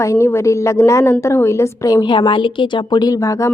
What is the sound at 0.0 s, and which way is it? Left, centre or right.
A woman's voice, left.